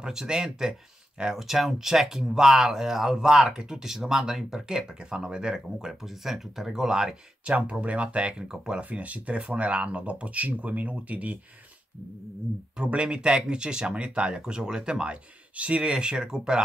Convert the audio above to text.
Precedente, c'è un check in VAR, al VAR che tutti si domandano il perché, perché fanno vedere comunque le posizioni tutte regolari, c'è un problema tecnico, poi alla fine si telefoneranno dopo 5 minuti di problemi tecnici, siamo in Italia, cosa volete mai, si riesce a recuperare.